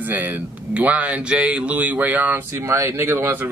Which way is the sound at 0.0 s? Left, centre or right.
Right.